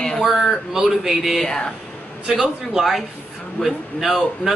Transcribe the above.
More motivated to go through life with no